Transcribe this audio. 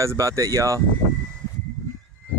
About that, y'all.